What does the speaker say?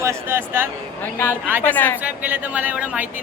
मस्त असतात आणि मी आजच सबस्क्राईब केलं तर मला एवढं माहिती.